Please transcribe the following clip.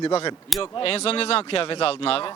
Bakın. Yok, en son ne zaman kıyafet aldın abi?